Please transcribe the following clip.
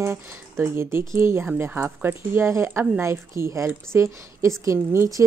तो ये देखिए, ये हमने हाफ कट लिया है। अब नाइफ़ की हेल्प से इसके नीचे।